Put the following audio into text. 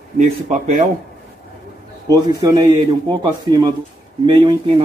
Nesse papel, posicionei ele um pouco acima do meio inclinado.